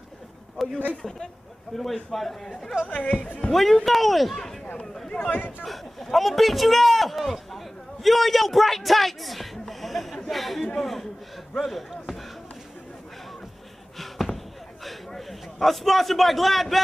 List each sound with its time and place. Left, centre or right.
0.6 s a sound: centre
1.7 s a man's voice: centre
2.9 s speech: left
3.5 s speech: centre
4.7 s a man's voice: centre
5.2 s speech: left
5.6 s speech: centre
13.9 s basketball bounce: centre
14.9 s a man's voice: centre